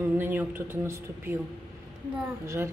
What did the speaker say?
На нее кто-то наступил. Да. Жаль.